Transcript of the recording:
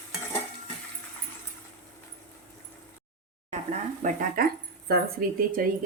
આપણા બટાકા સરસ રીતે ચડી.